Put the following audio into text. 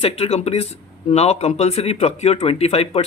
Sector companies now compulsory procure 25%